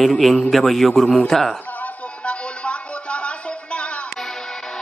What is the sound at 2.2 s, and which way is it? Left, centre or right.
Music, left.